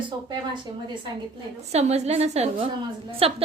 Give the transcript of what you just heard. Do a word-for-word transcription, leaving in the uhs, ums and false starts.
सोप्या भाषेमध्ये सांगितलंय. समजलं ना सर्व? समजलं. सप्त.